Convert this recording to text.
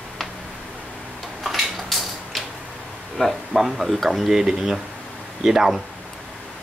Này, bấm thử cộng dây điện nha, dây đồng.